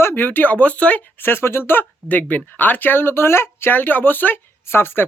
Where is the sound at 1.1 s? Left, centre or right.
Left.